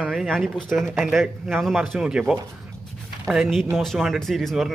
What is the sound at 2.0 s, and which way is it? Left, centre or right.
Speech, centre.